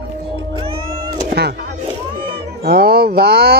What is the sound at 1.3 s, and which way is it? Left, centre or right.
Music, right.